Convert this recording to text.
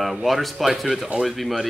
water supply to it to always be muddy.